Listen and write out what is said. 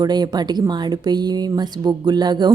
కూడా ఏపాటికి మాడిపోయి మసిబొగ్గుల్లాగా.